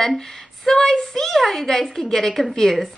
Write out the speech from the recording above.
So I see how you guys can get it confused.